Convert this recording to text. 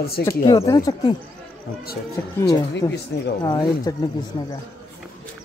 चक्की होती है ना, चक्की। अच्छा, चक्की है चटनी पीसने का। हाँ, एक चटनी पीसने का।